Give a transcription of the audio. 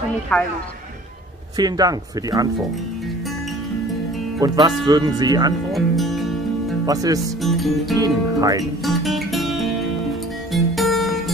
Für mich heilig. Vielen Dank für die Antwort. Und was würden Sie antworten? Was ist Ihnen heilig?